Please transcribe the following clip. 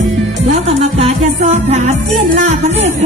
เดี๋ยวกรรมการจะสอบถาม จิ๊นลาบวันนี้